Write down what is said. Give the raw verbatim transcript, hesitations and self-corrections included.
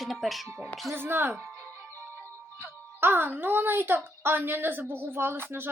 Чи на першому поверсі? Не знаю. А, ну вона і так. А, ні, не забугувалась, на жаль.